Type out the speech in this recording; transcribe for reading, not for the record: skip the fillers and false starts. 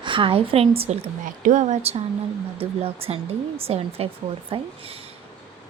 Hi friends, welcome back to our channel Madhu vlogs అండి. 7545.